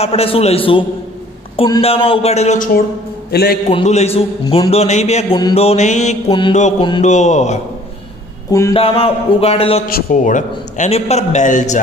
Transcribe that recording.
આપણે શું લઈશું? કુંડામાં ઉગાડેલો છોડ, એટલે એક કુંડું લઈશું. ગુંડો નહીં બે, ગુંડો નહીં, કુંડો, કુંડો. કુંડામાં ઉગાડેલો છોડ, એની ઉપર બેલ.